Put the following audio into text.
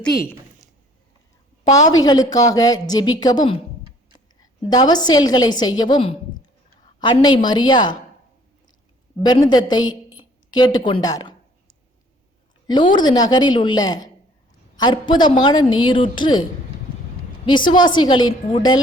பாவிகளுக்காக ஜெபிக்கவும் தவ செயல்களை செய்யவும் அன்னை மரியா பெர்னதெத்தை கேட்டுக்கொண்டார். லூர்து நகரில் உள்ள அற்புதமான நீரூற்று விசுவாசிகளின் உடல்.